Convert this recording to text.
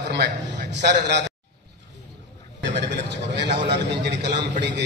فرمائے۔ سارے حضرات میرے ملک چ کرو۔ الہ العالمین، جیڑھی کلام پڑھی ڳئی۔